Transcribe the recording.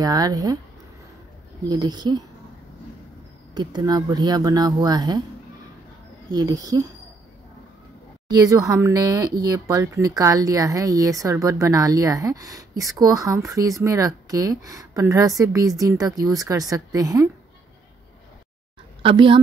तैयार है। ये देखिए कितना बढ़िया बना हुआ है। ये देखिए, ये जो हमने ये पल्प निकाल लिया है, ये शरबत बना लिया है, इसको हम फ्रीज में रख के 15 से 20 दिन तक यूज़ कर सकते हैं। अभी हम।